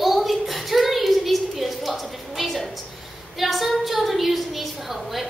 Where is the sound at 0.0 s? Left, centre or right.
Centre.